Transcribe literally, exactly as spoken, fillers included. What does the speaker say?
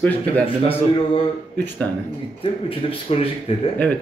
Psikolojik mi dendi? Nasıl? Üç tane. Gittim. Üçü de psikolojik dedi. Evet.